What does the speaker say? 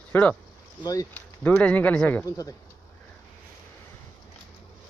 छिटो। ल। दुइटा निकालिसक्यो। पनि छ।